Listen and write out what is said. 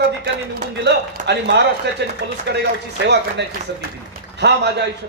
मताधिक्याने निवडून दिलं आणि महाराष्ट्राची आणि पलूस कडेगावची सेवा करण्याची संधी दिली. हा माझ्या आयुष्यात.